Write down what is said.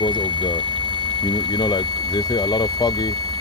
Because of the, you know, like they say a lot of foggy.